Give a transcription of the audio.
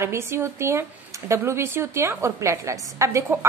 RBC होती हैं, WBC होती हैं और प्लेटलेट्स। अब देखो।